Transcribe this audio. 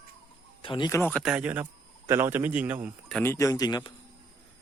แถวนี้ก็ลอกกระแตเยอะนะครับ แต่เราจะไม่ยิงนะผมแถวนี้เยอะจริงๆนะครับ